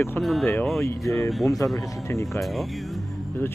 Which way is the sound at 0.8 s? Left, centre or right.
Left.